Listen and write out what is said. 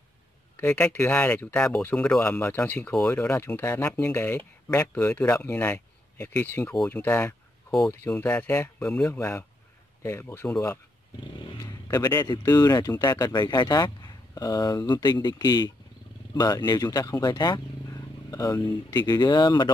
Cái cách thứ hai để chúng ta bổ sung cái độ ẩm vào trong sinh khối đó là chúng ta lắp những cái béc tưới tự động như này, để khi sinh khối chúng ta khô thì chúng ta sẽ bơm nước vào để bổ sung độ ẩm. Cái vấn đề thứ tư là chúng ta cần phải khai thác giun tinh định kỳ, bởi nếu chúng ta không khai thác thì cái mật độ.